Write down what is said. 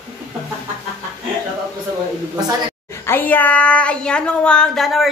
Shout out po sa mga Ilocano. Ayan, mga wang, done our